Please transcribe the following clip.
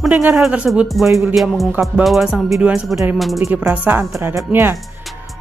Mendengar hal tersebut, Boy William mengungkap bahwa sang biduan sebenarnya memiliki perasaan terhadapnya.